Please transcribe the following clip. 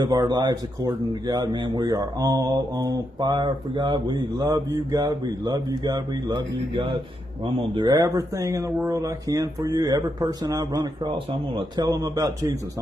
Live our lives according to God, man. We are all on fire for God. We love you, God. We love you, God. We love you, God. I'm going to do everything in the world I can for you. Every person I run across, I'm going to tell them about Jesus.